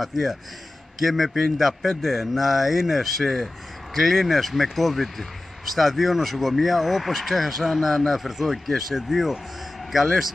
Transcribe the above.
Και με 55 να είναι σε κλίνες με COVID στα δύο νοσοκομεία, όπως ξέχασα να αναφερθώ και σε δύο καλές.